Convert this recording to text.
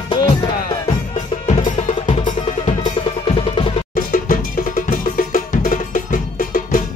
Boca.